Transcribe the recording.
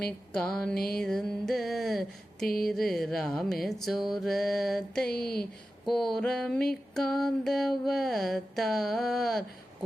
மிக்கானிருந்த திரு ராமேச்சுரத்தை கோரமிக்காந்தவத்தார்.